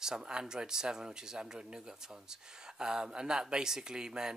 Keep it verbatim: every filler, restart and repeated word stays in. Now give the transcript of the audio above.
some Android seven, which is Android Nougat phones. Um, and that basically meant